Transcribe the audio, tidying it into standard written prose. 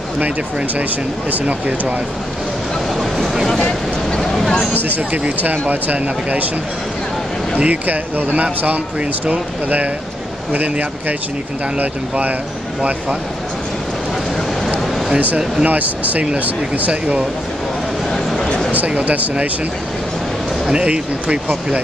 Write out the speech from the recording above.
The main differentiation is the Nokia Drive. So this will give you turn-by-turn navigation. The UK, though the maps aren't pre-installed, but they're within the application. You can download them via Wi-Fi. And it's a nice, seamless. You can set your destination, and it even pre-populates.